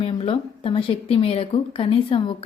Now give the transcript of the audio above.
సమయంలో తమ శక్తి మేరకు కనీసం ఒక్క